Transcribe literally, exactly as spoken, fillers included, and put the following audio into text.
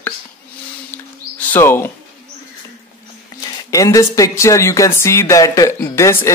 So in this picture you can see that this